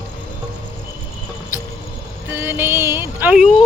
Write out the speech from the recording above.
आयु।